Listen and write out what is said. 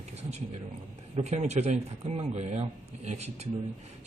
이렇게 천천히 내려오는 겁니다. 이렇게 하면 저장이 다 끝난 거예요. Exit.